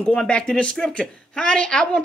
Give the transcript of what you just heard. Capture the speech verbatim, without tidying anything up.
Going back to the scripture. Honey, I want